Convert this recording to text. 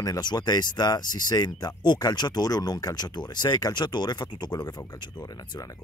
Nella sua testa si senta o calciatore o non calciatore. Se è calciatore fa tutto quello che fa un calciatore nazionale.